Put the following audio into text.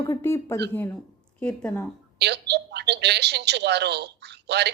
1:15 కీర్తన. యెహోవాను ద్వేషించువారు వారి.